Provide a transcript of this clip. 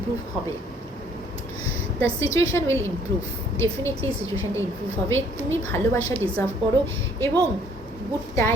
হবে। The situation will improve, definitely সিচুয়েশানটা improve হবে। তুমি ভালোবাসা ডিজার্ভ করো এবং গুড টাইম।